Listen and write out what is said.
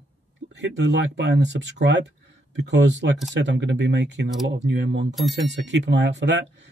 Hit the like button and subscribe, because like I said, I'm going to be making a lot of new M1 content, so keep an eye out for that.